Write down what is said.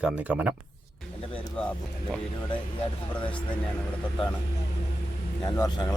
നിഗമനം. എന്റെ പേര് ബാബു. എന്റെ വീട് ഇവിടെ ഈ അടുത്ത പ്രദേശത്ത് തന്നെയാണ്. ഇവിടെ തൊട്ടാണ്. ഞാൻ വർഷങ്ങളായി.